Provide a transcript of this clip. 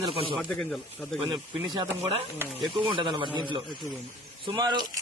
కొంచెం పెద్ద గింజలు, పెద్ద కొంచెం పిండి శాతం కూడా ఎక్కువగా ఉంటది అనమాట దీంట్లో. ఎక్కువగా ఉంది. సుమారు.